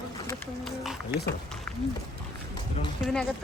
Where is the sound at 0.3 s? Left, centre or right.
Centre.